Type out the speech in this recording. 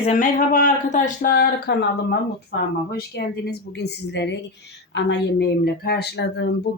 Herkese merhaba arkadaşlar, kanalıma, mutfağıma hoş geldiniz. Bugün sizleri ana yemeğimle karşıladım.